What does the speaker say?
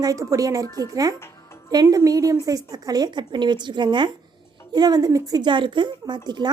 வெங்காயத்தை பொடியாக நறுக்கிக்கிறேன். 2 medium size தக்காளியை கட் பண்ணி வச்சுருக்கிறேங்க. இதை வந்து மிக்சி ஜாருக்கு மாற்றிக்கலாம்.